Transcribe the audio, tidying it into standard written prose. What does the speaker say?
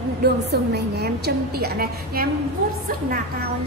Đường sừng này nhà em châm tỉa này, nhà em vuốt rất là cao anh.